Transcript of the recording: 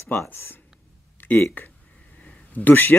पास। 1. Dushyant.